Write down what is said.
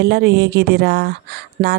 ಎಲ್ಲರೂ ಹೇಗಿದ್ದೀರಾ? ನಾನು.